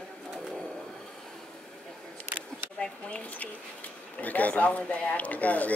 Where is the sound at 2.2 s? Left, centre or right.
Right.